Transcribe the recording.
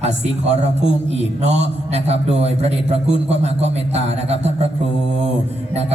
ศรีขอรภูมิอีกเนาะนะครับ โดยพระเดชพระคุณความมหาความเมตตานะครับ ท่านพระครูนะครับ